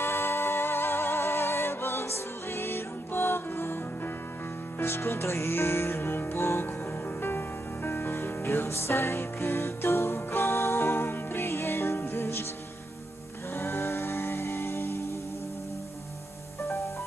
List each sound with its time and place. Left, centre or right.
0.0 s music: left
13.6 s music: left
16.6 s music: left